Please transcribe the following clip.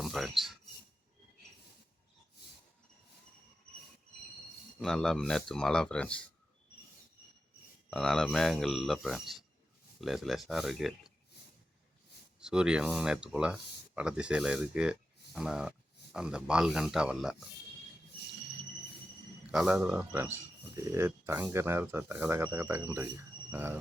Friends. நல்லா நேற்று மழை ஃப்ரெண்ட்ஸ், அதனால் மேகங்கள் இல்லை ஃப்ரெண்ட்ஸ், லேசு லேசாக இருக்குது. சூரியனும் நேற்று போல் வட திசையில் இருக்குது. ஆனால் அந்த பால் கண்டா வரல. கலர் தான் ஃப்ரெண்ட்ஸ், அப்படியே தங்க நேரத்தை தக தக தக தகன்னு இருக்குது.